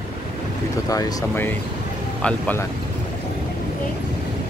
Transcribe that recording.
Dito tayo sa may Alphaland.